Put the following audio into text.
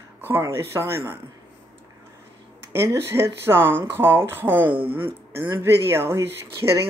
Carly Simon. In his hit song called Home, in the video, he's kidding.